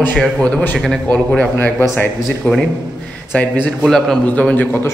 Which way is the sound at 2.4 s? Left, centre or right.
Centre.